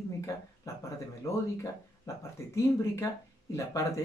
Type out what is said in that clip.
Rítmica, la parte melódica, la parte tímbrica y la parte